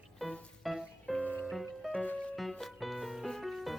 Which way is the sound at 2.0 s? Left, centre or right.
Left.